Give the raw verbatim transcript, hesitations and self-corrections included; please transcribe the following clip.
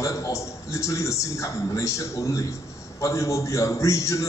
Or literally the SIM card in Malaysia only, but it will be a regional.